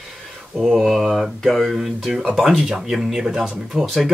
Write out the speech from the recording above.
Or go and do a bungee jump. You've never done something before. So